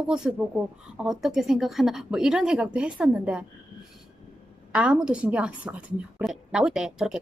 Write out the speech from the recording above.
속옷을 보고 어떻게 생각하나 뭐 이런 생각도 했었는데 아무도 신경 안 쓰거든요. 그래 나올 때 저렇게.